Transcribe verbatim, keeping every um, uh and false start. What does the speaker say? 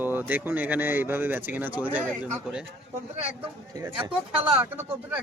তো দেখুন এখানে এইভাবে বেচা কেনা চলছে এক একজন করে, ঠিক আছে। এত খেলা কিন্তু কবুতরটা।